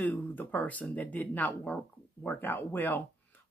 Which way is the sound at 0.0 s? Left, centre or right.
Left.